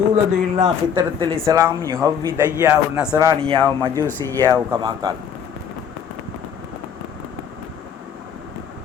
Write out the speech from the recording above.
யூலது இல்லா ஃபித்ரத்தில் இஸ்லாம் யுஹவ்வி தையா நசரானியா மஜூசியா கமாக்கால்.